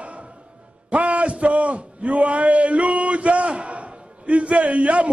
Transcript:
Pastor, you are a loser. Ize.